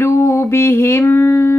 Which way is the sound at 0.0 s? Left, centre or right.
Left.